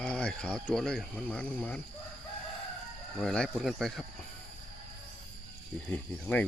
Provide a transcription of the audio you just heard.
ขาวจั๊วเลย มันมันมันมันหน่อยไล่ปนกันไปครับ นี่ข้างใน